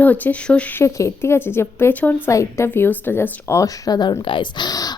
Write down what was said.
হচ্ছে সর্ষে ক্ষেত, ঠিক আছে, যে পেছন সাইডটা ভিউজটা জাস্ট অসাধারণ গাইস।